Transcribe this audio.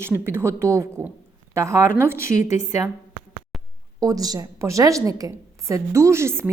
Підготовку та гарно вчитися. Отже, пожежники – це дуже сміливі.